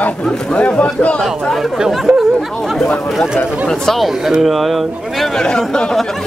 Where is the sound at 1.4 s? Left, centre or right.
Centre.